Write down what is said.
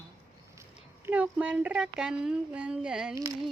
นกมันรักกันมันกัน